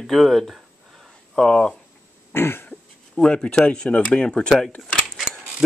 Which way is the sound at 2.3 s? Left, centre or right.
Left.